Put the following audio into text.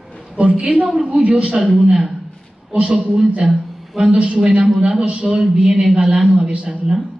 ¿Por qué la orgullosa luna os oculta cuando su enamorado sol viene galano a besarla?